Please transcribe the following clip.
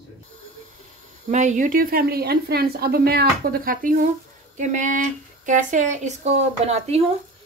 मैं YouTube family and friends, अब मैं आपको दिखाती हूँ कि मैं कैसे इसको बनाती हूँ।